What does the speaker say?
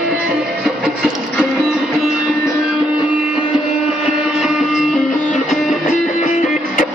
(no speech)